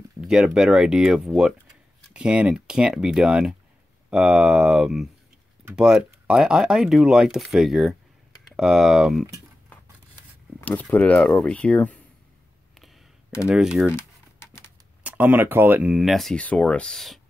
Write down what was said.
Get a better idea of what can and can't be done. But I do like the figure. Let's put it out over here. And there's your, I'm going to call it Nessiesaurus.